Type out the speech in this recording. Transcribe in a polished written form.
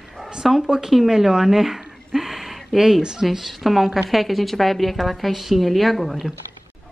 Só um pouquinho melhor, né? E é isso, gente. Deixa eu tomar um café que a gente vai abrir aquela caixinha ali agora.